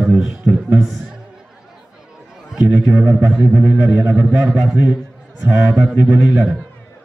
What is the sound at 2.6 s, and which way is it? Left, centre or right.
A man's voice, centre.